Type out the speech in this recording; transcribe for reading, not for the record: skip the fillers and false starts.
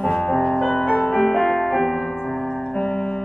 (no speech)